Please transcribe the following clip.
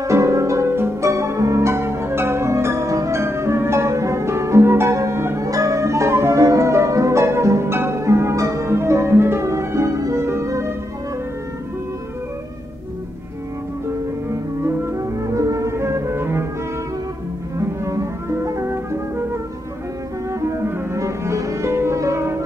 (no speech)